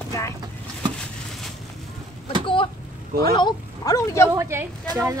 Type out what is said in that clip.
Rồi. Bịch cua. Bỏ luôn đi vô. Cua chị. Cho luôn.